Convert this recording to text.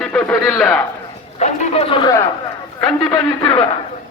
இப்ப சரியில்லை, கண்டிப்பா சொல்றேன், கண்டிப்பா நிறுத்திடுவேன்.